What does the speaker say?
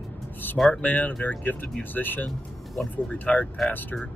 Smart man, a very gifted musician, wonderful retired pastor.